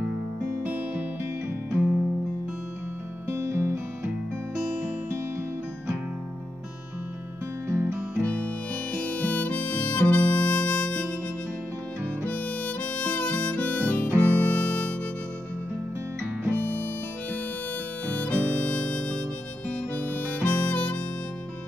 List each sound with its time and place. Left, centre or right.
0.7 s music: right
1.8 s guitar: centre
3.3 s music: right
7.6 s music: right
8.2 s harmonica: left
12.3 s harmonica: left
16.6 s harmonica: left
18.0 s harmonica: left